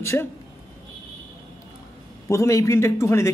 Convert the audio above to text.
হচ্ছে। প্রথমে এই পিনটা একটুখানি।